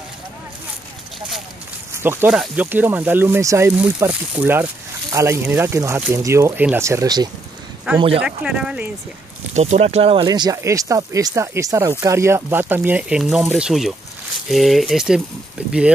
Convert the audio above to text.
Doctora, yo quiero mandarle un mensaje muy particular a la ingeniera que nos atendió en la CRC. ¿Cómo doctora Clara Valencia. Doctora Clara Valencia, esta araucaria va también en nombre suyo. Este video.